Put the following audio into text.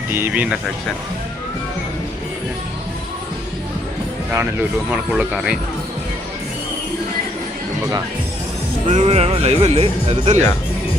ടിവിന്റെ section. ഇതാണ് ലുലു മാൾക്കുള്ള കറി. ലൈവല്ലേ? അടുത്തല്ലേ?